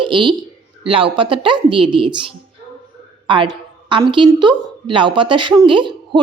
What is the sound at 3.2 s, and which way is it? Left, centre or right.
A woman's voice, centre.